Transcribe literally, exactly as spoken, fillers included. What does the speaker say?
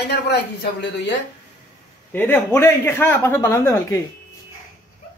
চাইনাৰ পৰা শিকিছা বোলে তই। দে দে, হ'ব দে, এনেকে খা, পাছত বনাম দে ভালকে।